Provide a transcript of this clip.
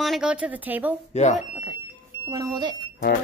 Want to go to the table? Yeah. Okay. You want to hold it? All right.